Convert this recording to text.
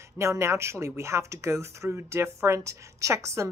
Now, naturally, we have to go through different checks and